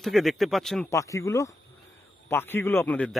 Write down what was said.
থেকে দেখতে পাচ্ছেন পাখিগুলো আপনাদের।